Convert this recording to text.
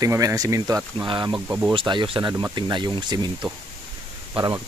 Mamaya ng simento at magpabuhos tayo. Sana dumating na yung simento para.